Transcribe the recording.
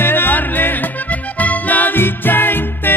Darle la dicha.